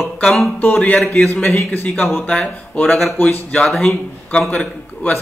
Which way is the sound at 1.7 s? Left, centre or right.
Left.